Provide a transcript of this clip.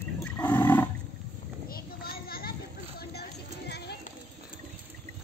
एक बॉल झाला, ते पण तोंडावर शिकलेला आहे.